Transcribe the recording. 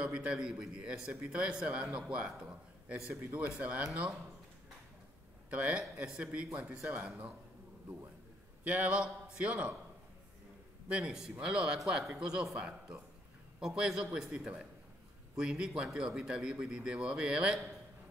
Orbitali ibridi? sp3 saranno 4, sp2 saranno 3, sp quanti saranno? 2. Chiaro? Sì o no? Benissimo. Allora qua che cosa ho fatto? Ho preso questi tre. Quindi quanti orbitali ibridi devo avere?